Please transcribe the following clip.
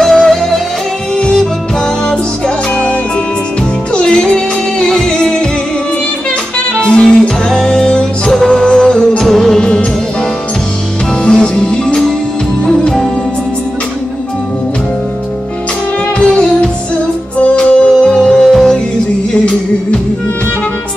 But now the sky is clear. The answer, Lord, is you. The answer, boy, is you.